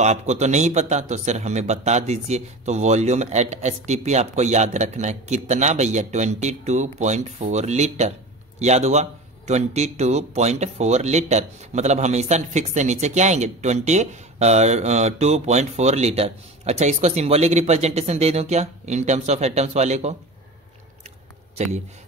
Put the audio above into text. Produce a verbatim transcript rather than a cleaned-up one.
आपको तो नहीं पता, तो सर हमें बता दीजिए। तो volume at S T P आपको याद रखना है कितना भैया, twenty two point four litre. याद हुआ, twenty two point four litre, मतलब हमेशा फिक्स से नीचे क्या आएंगे, twenty two point four litre. अच्छा, इसको सिंबॉलिक रिप्रेजेंटेशन दे दूं क्या in terms of atoms वाले को? चलिए।